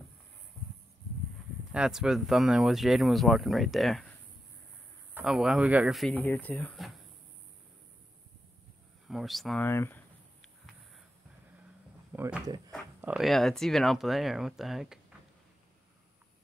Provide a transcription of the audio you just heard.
That's where the thumbnail was. Jaden was walking right there. Oh wow, we got graffiti here too. More slime. More right there. Oh yeah, it's even up there. What the heck?